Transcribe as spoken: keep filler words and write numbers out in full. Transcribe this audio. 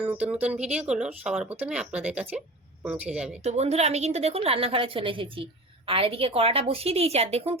নতুন নতুন ভিডিওগুলো সবার প্রথমে আপনাদের কাছে পৌঁছে যাবে। তো বন্ধুরা, আমি কিন্তু দেখুন রান্নাঘরে চলে এসেছি, আর এদিকে কড়াটা বসিয়ে দিয়েছি। আর দেখুন।